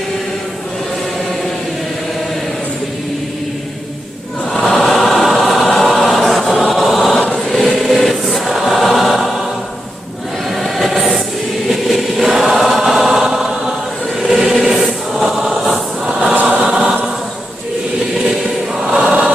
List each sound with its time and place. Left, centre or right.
4.5 s choir: centre
10.5 s train: centre
11.7 s vehicle: centre
12.4 s choir: centre
14.2 s a sound: centre
15.2 s choir: centre
16.3 s choir: right
16.6 s choir: centre
18.9 s choir: centre